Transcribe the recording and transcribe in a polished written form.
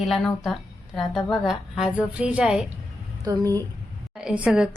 केला नव्हता. तर आता बघा, हा जो फ्रीज आहे तो मी हे सगळं.